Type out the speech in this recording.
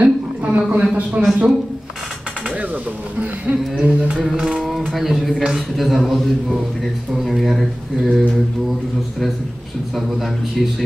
Pytamy o komentarz po meczu. No ja zadowolony. Na pewno fajnie, że wygraliśmy te zawody, bo tak jak wspomniał Jarek, było dużo stresu przed zawodami dzisiejszymi.